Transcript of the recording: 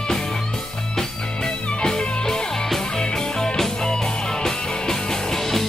(no speech)